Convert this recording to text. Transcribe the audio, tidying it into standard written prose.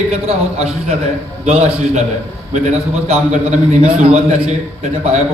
एकत्र आहोत. आशिष दादा आहे, आशिष दादा आहे. मग त्याच्यासोबत काम करताना मी नेहमी सुरुवात त्याच्या पाया.